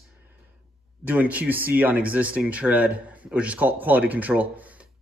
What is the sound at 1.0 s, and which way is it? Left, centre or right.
Speech, centre.